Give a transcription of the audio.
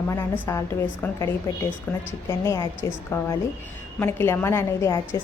Lemon and salt వేసుకొని కడిగి పెట్టేసుకున్న చికెన్ని యాడ్ చేసుకోవాలి. మనకి లెమన్ అనేది యాడ్.